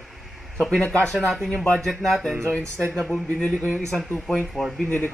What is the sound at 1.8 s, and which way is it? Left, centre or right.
A man's voice, centre.